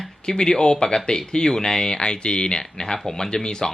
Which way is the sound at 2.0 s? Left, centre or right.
Left.